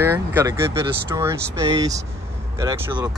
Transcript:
You got a good bit of storage space, got extra little